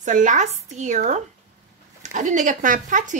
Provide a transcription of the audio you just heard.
So last year, I didn't get my patty.